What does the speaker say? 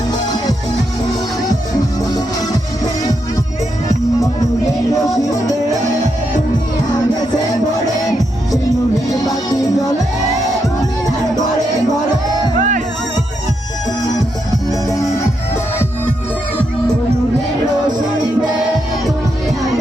অনুরের রশিতে দুনিয়া গেছে ভরে, সে নূরের বাতি জ্বলে দুনিয়ার ঘরে ঘরে। অনুরের রশিতে দুনিয়া।